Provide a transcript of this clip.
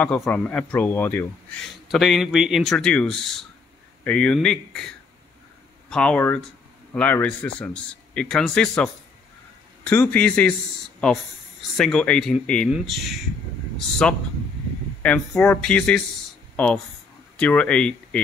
Marco from Apro Audio. Today we introduce a unique powered library systems. It consists of two pieces of single 18-inch sub and four pieces of dual 8